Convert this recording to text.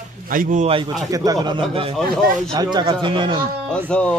아이고 아이고 좋겠다 그러는데 어서 오시오. 날짜가 되면은 어서.